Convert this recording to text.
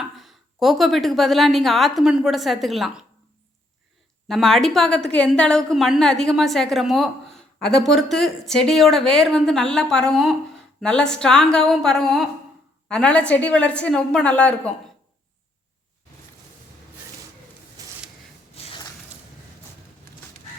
கோகோபீட்டுக்கு பதிலாக நீங்கள் ஆற்று மண் கூட சேர்த்துக்கலாம். நம்ம அடிப்பாகத்துக்கு எந்த அளவுக்கு மண் அதிகமாக சேர்க்குறோமோ அதை பொறுத்து செடியோட வேர் வந்து நல்லா பரவும், நல்லா ஸ்ட்ராங்காகவும் பரவும். அதனால் செடி வளர்ச்சி ரொம்ப நல்லாயிருக்கும்.